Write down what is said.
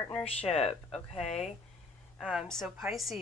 Partnership, okay? So Pisces,